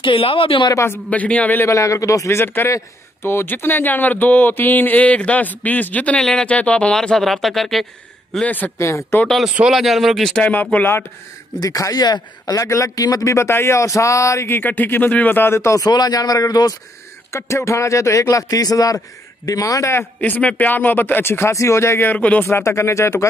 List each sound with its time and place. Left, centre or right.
1.1 s speech: left
1.7 s a man's voice: left
2.4 s speech: left; by 7.8 s centre
8.5 s speech: left
8.7 s a man's voice: left
9.7 s speech: centre
10.4 s speech: left
11.6 s speech: left
12.5 s a man's voice: left
14.6 s speech: left
15.8 s speech: left
17.3 s a man's voice: left
20.2 s speech: left
22.6 s a man's voice: left